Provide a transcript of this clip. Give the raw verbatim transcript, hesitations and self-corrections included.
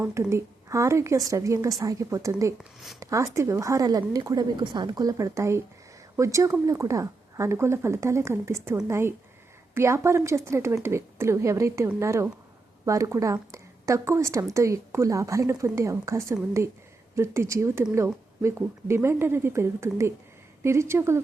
ఉంటుంది. ఆరోగ్య శ్రవ్యంగా సాగిపోతుంది. ఆస్తి వ్యవహారాలన్నీ కూడా మీకు సానుకూల పడతాయి. ఉద్యోగంలో కూడా అనుకూల ఫలితాలే కనిపిస్తూ ఉన్నాయి. వ్యాపారం చేస్తున్నటువంటి వ్యక్తులు ఎవరైతే ఉన్నారో వారు కూడా తక్కువ శ్రమతో ఎక్కువ లాభాలను పొందే అవకాశం ఉంది. వృత్తి జీవితంలో మీకు డిమాండ్ అనేది పెరుగుతుంది. నిరుద్యోగులు.